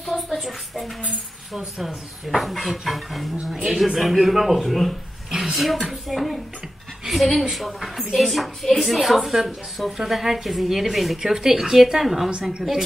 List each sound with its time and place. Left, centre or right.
0.0 s a woman's voice: centre
7.5 s a woman's voice: centre